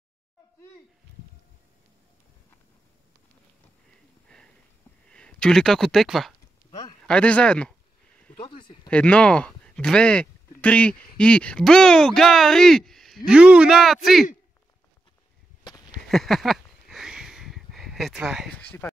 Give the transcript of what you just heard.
Чули как отеква? Да. Айде заедно. Готов ли си? Едно, две, три и... Българи! Юнаци! Е, това е. Искаш ли пак?